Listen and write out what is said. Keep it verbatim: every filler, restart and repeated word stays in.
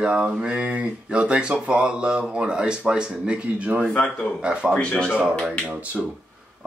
You know what I mean? Yo, thanks for all the love on the Ice Spice and Nicki joint. Facto. At five joints out right now too.